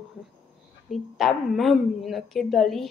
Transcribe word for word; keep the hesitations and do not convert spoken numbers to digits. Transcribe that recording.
Ali tá mal, menino. Aquele dali.